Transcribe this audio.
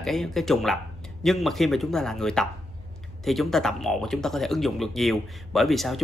Cái trùng lặp. Nhưng mà khi mà chúng ta là người tập thì chúng ta tập một mà chúng ta có thể ứng dụng được nhiều. Bởi vì sao?